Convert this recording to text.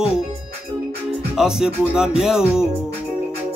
Ọse bu na miẹn o.